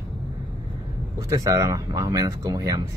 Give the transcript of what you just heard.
Usted sabrá más o menos cómo se llama.